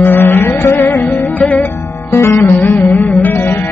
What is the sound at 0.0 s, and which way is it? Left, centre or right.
Music, left.